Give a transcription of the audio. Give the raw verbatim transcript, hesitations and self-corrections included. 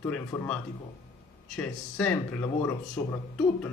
Informatico c'è sempre lavoro, soprattutto.